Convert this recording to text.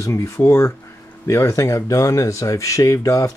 Before. The other thing I've done is I've shaved off.